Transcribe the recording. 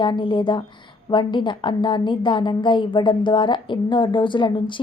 లేదా వండిన అన్నాన్ని దానంగా ఇవ్వడం ద్వారా ఎన్నో రోజుల నుంచి.